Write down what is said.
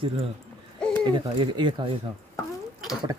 ରୁହ। ଏଇଟା ଖାଅ, ଏଇଟା ଖାଅ, ଏଇଟା ଖାଅ। ଏପଟେ।